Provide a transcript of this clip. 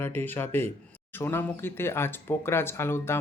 হিসাবে। সোনামুখীতে আজ পোখরাজ আলুর দাম।